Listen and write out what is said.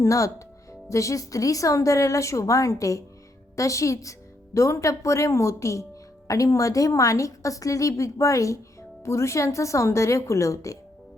नथ जशी स्त्री सौंदर्याला शोभा आणते, तशीच दोन टपोरे मोती आणि मध्ये माणिक असलेली बिगबाळी पुरुषांचं सौंदर्य खुलवते.